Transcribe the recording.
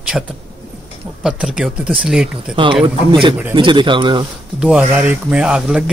छत पत्थर के होते थे, स्लेट होते थे, हाँ, वो नीचे बड़े बड़े ना जी। देखा हमने, हाँ। तो 2001 में आग लग।